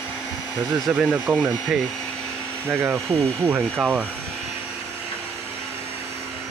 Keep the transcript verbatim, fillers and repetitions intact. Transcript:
可是这边的工人配那个户户很高啊。